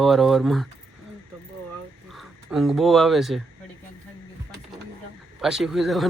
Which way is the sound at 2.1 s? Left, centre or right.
Centre.